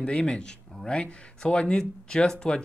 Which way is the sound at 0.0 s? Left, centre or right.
Left.